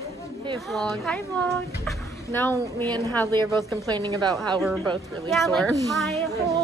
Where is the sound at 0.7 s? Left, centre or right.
Centre.